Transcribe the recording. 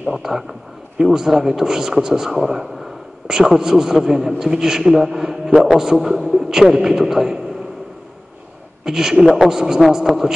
O tak. I uzdrawiaj to wszystko, co jest chore. Przychodź z uzdrowieniem. Ty widzisz, ile osób cierpi tutaj. Widzisz, ile osób z nas, tato,